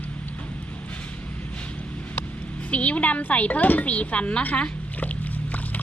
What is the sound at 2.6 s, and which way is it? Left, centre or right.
Speech, left.